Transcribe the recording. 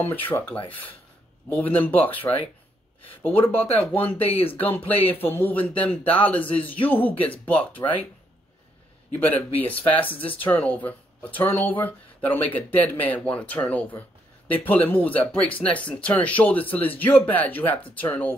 Armor truck life. Moving them bucks, right? But what about that one day is gunplay and for moving them dollars is you who gets bucked, right? You better be as fast as this turnover. A turnover that'll make a dead man want to turn over. They pulling moves that breaks necks and turn shoulders till it's your bad you have to turn over.